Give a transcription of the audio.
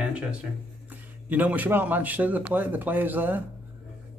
Manchester. You know much about Manchester, the players there?